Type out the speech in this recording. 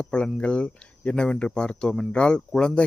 பலன்கள் என்னவென்று பார்த்தோம் என்றால், குழந்தை.